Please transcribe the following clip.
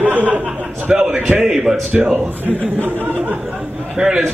Spelled with a K, but still. Here it is.